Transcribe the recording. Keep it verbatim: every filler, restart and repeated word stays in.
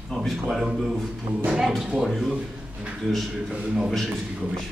No, biskup, ale on był w podpoliu, gdyż kardynał Wyszyński go wyświęcił.